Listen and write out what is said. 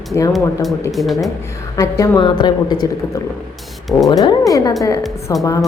ഞാൻ മുട്ട പൊട്ടിക്കുന്നത്. അറ്റം മാത്രമേ പൊട്ടിച്ചെടുക്കത്തുള്ളൂ. ഓരോരോ വേണ്ടാത്ത സ്വഭാവം.